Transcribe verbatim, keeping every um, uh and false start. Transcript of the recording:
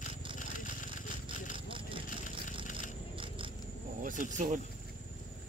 โอ้สุดๆ